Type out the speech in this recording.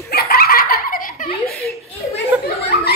Do you speak English fluently?